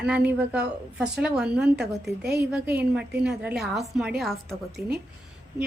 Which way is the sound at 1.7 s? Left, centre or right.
Right.